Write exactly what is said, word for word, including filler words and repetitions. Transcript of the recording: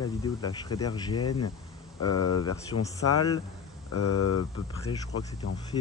La vidéo de la Shredder G N euh, version sale, euh, à peu près, je crois que c'était en février.